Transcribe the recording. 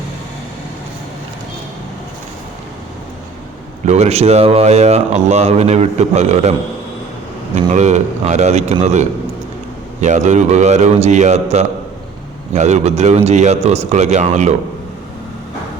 ലോകരക്ഷിതാവായ അള്ളാഹുവിനെ വിട്ട് പകരം നിങ്ങൾ ആരാധിക്കുന്നത് യാതൊരു ഉപകാരവും ചെയ്യാത്ത, യാതൊരു ഉപദ്രവവും ചെയ്യാത്ത വസ്തുക്കളൊക്കെ ആണല്ലോ.